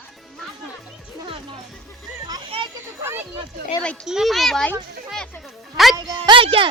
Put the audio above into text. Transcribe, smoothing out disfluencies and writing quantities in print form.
এ ভাই, কি গো ভাই? এই, এই।